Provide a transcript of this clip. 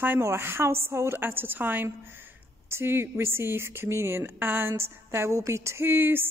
Time or a household at a time to receive communion. And there will be two